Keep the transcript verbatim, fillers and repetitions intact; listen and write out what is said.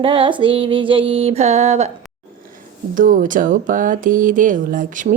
శ్రీ విజయీ భవ. దో చౌపాతి దేవ్ లక్ష్మీ.